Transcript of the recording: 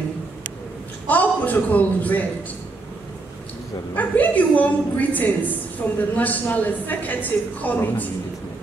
All protocol observed. I bring you warm greetings from the National Executive Committee.